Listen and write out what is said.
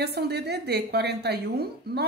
São DDD 41